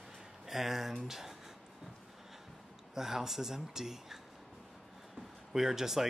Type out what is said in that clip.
And the house is empty. We are just like